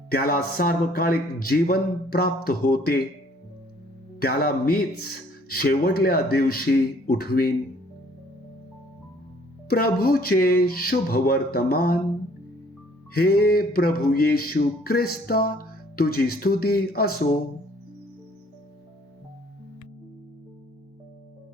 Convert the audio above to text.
त्याला सार्वकालिक जीवन प्राप्त होते. त्याला मीच शेवटल्या दिवशी उठवीन. प्रभूचे शुभवर्तमान. हे प्रभू येशू ख्रिस्ता, तुझी स्तुती असो.